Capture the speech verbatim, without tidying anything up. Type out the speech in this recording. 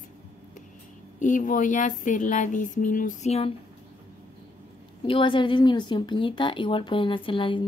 Y voy a hacer la disminución. Yo voy a hacer disminución piñita, igual pueden hacer la disminución.